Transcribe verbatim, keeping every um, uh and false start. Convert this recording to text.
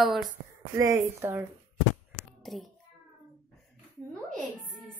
Hours later. Trei. Nu există.